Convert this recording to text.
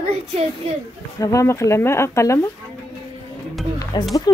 Çekir. Heva me qeleme a qelema. Ez bikim.